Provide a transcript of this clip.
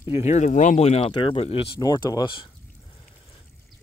You can hear the rumbling out there, but it's north of us.